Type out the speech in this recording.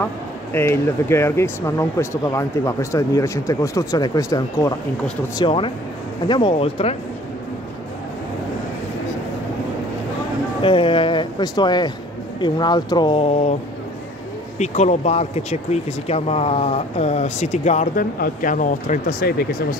È il Görgis, ma non questo davanti qua, questo è di recente costruzione, questo è ancora in costruzione. Andiamo oltre. Questo è un altro piccolo bar che c'è qui che si chiama City Garden al piano 36, perché siamo